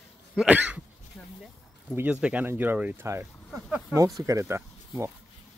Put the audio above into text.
We just began and you're already tired. もう疲れた。もう。